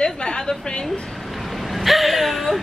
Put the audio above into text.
There's my other friend. Hello.